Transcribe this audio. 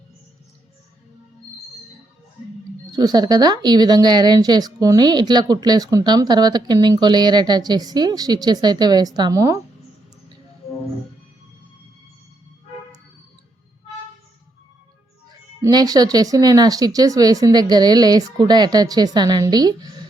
చూసారు కదా, ఈ విధంగా అరేంజ్ చేసుకుని ఇట్లా కుట్లు వేసుకుంటాం. తర్వాత కింద ఇంకో లేయర్ అటాచ్ చేసి స్టిచ్చెస్ అయితే వేస్తాము. నెక్స్ట్ వచ్చేసి నేను ఆ స్టిచ్చెస్ వేసిన దగ్గరే లేస్ కూడా అటాచ్ చేశానండి.